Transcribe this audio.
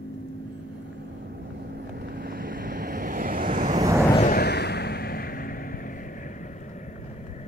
(no speech)